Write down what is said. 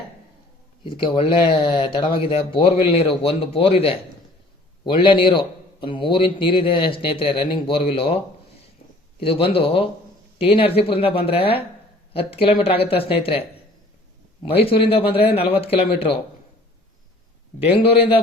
ಇದಕ್ಕೆ ಒಳ್ಳೆ ದಡವಾಗಿದೆ. ಬೋರ್ವೆಲ್ ನೀರು, ಒಂದು ಬೋರ್ ಇದೆ, ಒಳ್ಳೆ ನೀರು, ಒಂದು 3 ಇಂಚ್ ನೀರಿದೆ ಸ್ನೇಹಿತರೆ, ರನ್ನಿಂಗ್ ಬೋರ್ವೆಲ್ಲು. ಇದು ಬಂದು ಟಿ ನರಸೀಪುರದಿಂದ ಬಂದರೆ 10 ಕಿಲೋಮೀಟ್ರ್ ಆಗುತ್ತೆ ಸ್ನೇಹಿತರೆ. ಮೈಸೂರಿಂದ ಬಂದರೆ 40 ಕಿಲೋಮೀಟ್ರು, ಬೆಂಗಳೂರಿಂದ.